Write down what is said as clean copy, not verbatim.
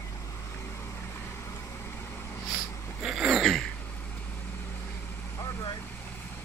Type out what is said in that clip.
Hard right.